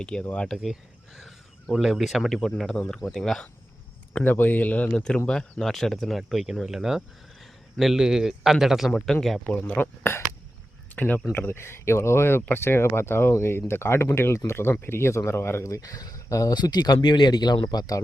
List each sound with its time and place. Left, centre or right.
0.0 s speech: centre
0.5 s a man's voice: centre
4.2 s a man's voice: left; by 9.1 s centre
9.4 s speech: left
10.9 s speech: left
11.3 s speech: left
15.8 s speech: left